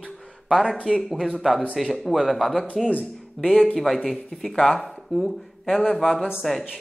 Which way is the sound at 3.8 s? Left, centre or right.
Centre.